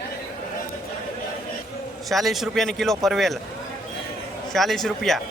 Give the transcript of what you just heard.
40 રૂપિયાની કિલો પરવેલ, 40 રૂપિયા.